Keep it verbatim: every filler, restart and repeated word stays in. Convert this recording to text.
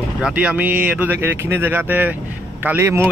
ৰাতি আমি এইটো এইখিনি জেগাতে কালি মোৰ।